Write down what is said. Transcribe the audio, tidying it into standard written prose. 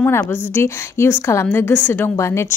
नोंथांमोनाबो जुदि इउस खालामनो गोसो दंबा।